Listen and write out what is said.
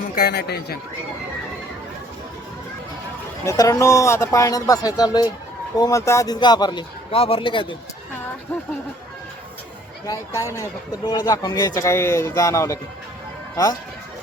मग काय नाही टेन्शन. मित्रांनो, आता पाळण्यात बसायला चाललोय. कोमल तर आधीच घाबरली. घाबरली काय तू? काय काय नाही, फक्त डोळे झाकून घ्यायचं काय जाणवलं की. हा.